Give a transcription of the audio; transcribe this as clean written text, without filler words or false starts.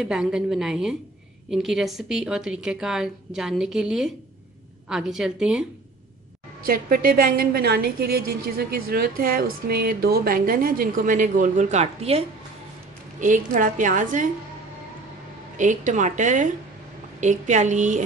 बैंगन बनाए हैं। इनकी रेसिपी और तरीक़ेकार जानने के लिए आगे चलते हैं। चटपटे बैंगन बनाने के लिए जिन चीज़ों की ज़रूरत है उसमें 2 बैंगन हैं जिनको मैंने गोल गोल काट दिया है, एक बड़ा प्याज है, एक टमाटर है, एक प्याली।